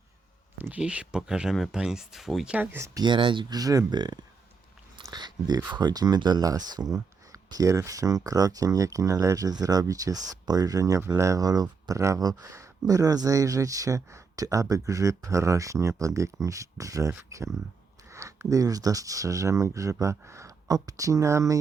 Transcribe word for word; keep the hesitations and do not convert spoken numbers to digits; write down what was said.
Dziś pokażemy Państwu, jak zbierać grzyby. Gdy wchodzimy do lasu, pierwszym krokiem, jaki należy zrobić, jest spojrzenie w lewo lub w prawo, by rozejrzeć się, czy aby grzyb rośnie pod jakimś drzewkiem. Gdy już dostrzeżemy grzyba, obcinamy.